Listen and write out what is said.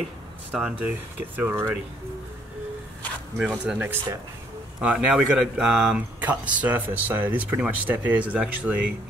Starting to get through it already. Move on to the next step. All right, now we've got to cut the surface. So this pretty much step is actually